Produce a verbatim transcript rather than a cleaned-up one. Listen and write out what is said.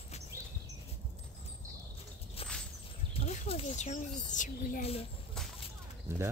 Помнишь, мы вечером здесь гуляли? Да.